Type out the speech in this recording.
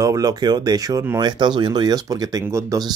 Lo bloqueó. De hecho, no he estado subiendo videos porque tengo dos